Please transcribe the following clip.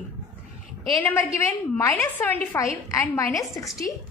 A number given minus 75 and minus 60.